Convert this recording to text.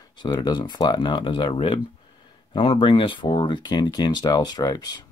so that it doesn't flatten out as I rib. And I want to bring this forward with candy cane style stripes.